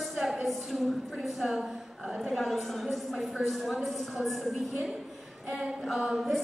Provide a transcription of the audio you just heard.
Step is to produce a Tagalog song. This is my first one. This is called Sabihin. And this